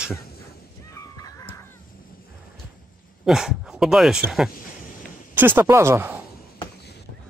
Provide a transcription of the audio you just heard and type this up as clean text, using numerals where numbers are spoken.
Poddaję się. Czysta plaża.